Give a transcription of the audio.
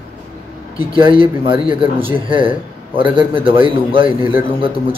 कि क्या ये बीमारी अगर मुझे है और अगर मैं दवाई लूँगा, इन्हेलर लूँगा तो मुझे।